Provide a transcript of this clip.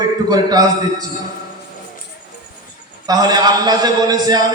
একটু করে টাচ দিচ্ছি। তাহলে আল্লাহ যে বলেছে আমি।